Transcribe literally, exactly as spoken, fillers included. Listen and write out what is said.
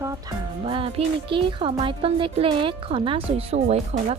ชอบถามว่าพี่นิกกี้ขอไม้ต้นเล็กๆ ขอหน้าสวยๆ ขอรา